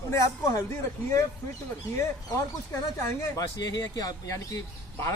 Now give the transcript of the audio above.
अपने आप को हेल्दी रखिए, फिट रखिए। और कुछ कहना चाहेंगे? बस यही है कि आप यानी कि भारत।